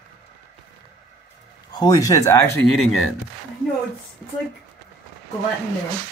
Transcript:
Holy shit, it's actually eating it. I know, it's like gelatinous.